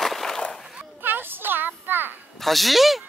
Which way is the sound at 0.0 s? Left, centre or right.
Centre.